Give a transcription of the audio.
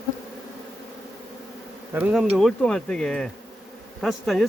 다른 사람들 월동할 때에 5단,